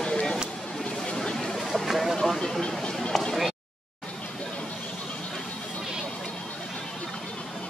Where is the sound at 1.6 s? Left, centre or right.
Centre.